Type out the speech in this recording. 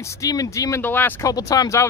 Steamin' Demon the last couple times I